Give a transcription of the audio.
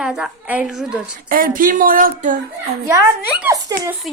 Da El Rudo çıktı. El Primo yoktu. Evet. Ya ne gösteriyorsun?